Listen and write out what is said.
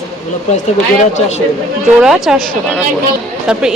এগুলো প্রাইস থাকবে জোড়া 400 করে। জোড়া 400 টাকা করে। তারপরে।